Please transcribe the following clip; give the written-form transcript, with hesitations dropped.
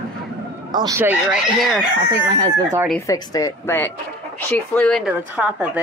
I'll show you right here. I think my husband's already fixed it, but she flew into the top of